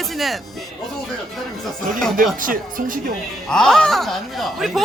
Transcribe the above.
계시는 어서 오세요. 기다리고 있었어요. 여기 근데 혹시 성시경? 아, 아닙니다, 아닙니다. 우리.